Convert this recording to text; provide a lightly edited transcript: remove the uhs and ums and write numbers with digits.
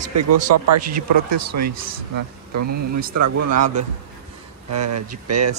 Pegou só a parte de proteções, né? Então não estragou nada de peça.